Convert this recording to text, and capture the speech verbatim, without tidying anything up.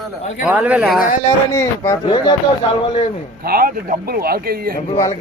వాళ్ళ. కాదు, డబ్బులు వాళ్ళకే ఇయ్యండి.